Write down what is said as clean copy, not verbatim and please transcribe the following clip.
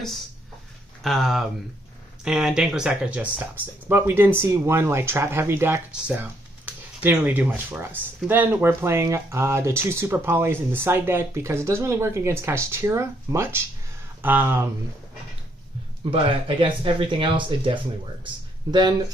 And Denko Sekka just stops things. But we didn't see one like trap heavy deck, so didn't really do much for us. And then we're playing the 2 Super Polys in the side deck because it doesn't really work against Kashtira much. But against everything else, it definitely works. Then